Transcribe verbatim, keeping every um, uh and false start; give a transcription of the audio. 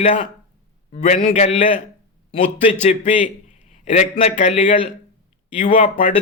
വെൺകല്ല്, മുത്തുച്ചിപ്പി, രത്നക്കല്ലുകൾ ഇവ പടു.